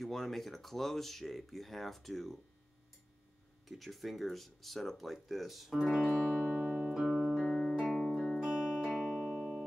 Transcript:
You want to make it a closed shape, you have to get your fingers set up like this.